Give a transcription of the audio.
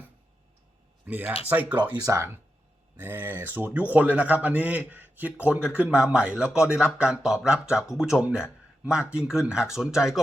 นี่ฮะไส้กรอกอีสาน นี่สูตรยุคนเลยนะครับ อันนี้คิดค้นกันขึ้นมาใหม่ แล้วก็ได้รับการตอบรับจากคุณผู้ชมเนี่ยมากยิ่งขึ้น หากสนใจก็